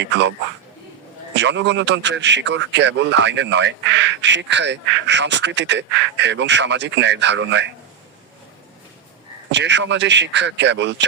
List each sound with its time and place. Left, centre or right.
0.0 s a man's voice: right
1.4 s a man's voice: right
9.5 s a man's voice: right